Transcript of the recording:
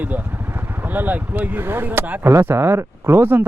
ಇದು ಅಲ್ಲಲ್ಲ, ಈ ರೋಡ್ ಇರೋದು. ಅಲ್ಲ ಸರ್, ಕ್ಲೋಸ್ ಅಂತ.